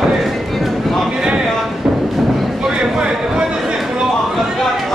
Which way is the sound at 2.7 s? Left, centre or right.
Right.